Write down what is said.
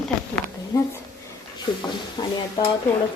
त्यात लागेलच शिजून. आणि आता थोडंसं.